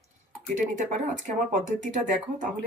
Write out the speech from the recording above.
কেটে নিতে পারো। আজকে আমার পদ্ধতিটা দেখো, তাহলে।